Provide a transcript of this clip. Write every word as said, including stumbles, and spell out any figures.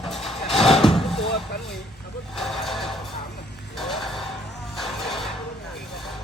ตัวกันหนุ่ยขับรถถามน่ะ